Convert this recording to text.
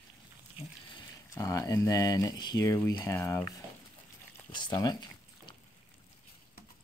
And then here we have the stomach.